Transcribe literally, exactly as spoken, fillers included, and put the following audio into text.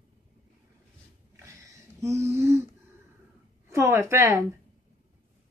For a friend.